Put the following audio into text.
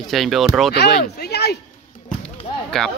ចេញពីអូនរ៉ូតទៅវិញកាប់។